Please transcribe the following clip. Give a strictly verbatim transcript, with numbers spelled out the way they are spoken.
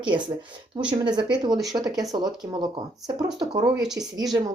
Кисле, тому що мене запитували, що таке солодке молоко. Це просто коров'яче свіже молоко.